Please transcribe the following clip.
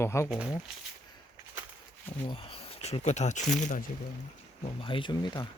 하고 뭐 줄 거 다 줍니다. 지금 뭐 많이 줍니다.